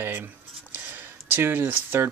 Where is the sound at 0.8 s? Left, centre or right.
Right.